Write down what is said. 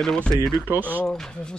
Eller vad säger du, Claes? Ja, vi får.